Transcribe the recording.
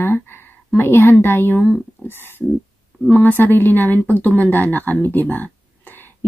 Maihanda yung mga sarili namin pag tumanda na kami, 'di ba?